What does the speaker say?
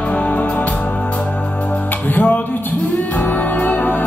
Ga du terug.